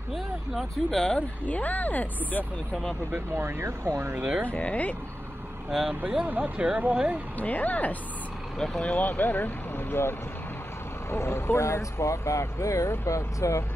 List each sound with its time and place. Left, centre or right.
0.8 s speech: centre
1.5 s speech: left
3.3 s speech: right
3.8 s speech: right
4.5 s speech: left
5.7 s speech: centre
6.2 s speech: right
7.3 s speech: left
8.5 s speech: centre
8.8 s speech: left
11.1 s speech: left